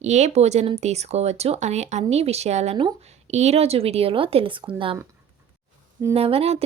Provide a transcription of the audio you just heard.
ఏ భోజనం తీసుకోవచ్చు అనే అన్ని విషయాలను ఈరోజు వీడియోలో తెలుసుకుందాం. నవరాత్రి.